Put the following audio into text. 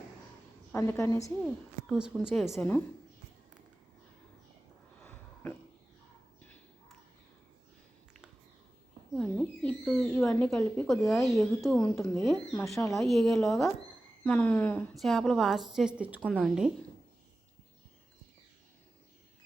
అందుకనేసి 2 స్పూన్స్ వేసాను. ఇవన్నీ ఇప్పుడు ఇవన్నీ కలిపి కొద్దిగా ఎగుతూ ఉంటుంది మసాలా. ఎగేలోగా మనం చేపలు వాష్ చేసి తెచ్చుకుందామండి.